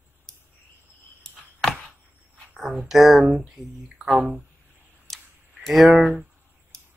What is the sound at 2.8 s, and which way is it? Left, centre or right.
Speech, centre.